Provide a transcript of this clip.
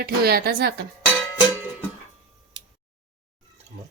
ठेवूया आता झाकण.